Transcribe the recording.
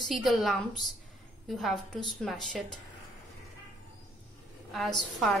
See the lumps, you have to smash it as far.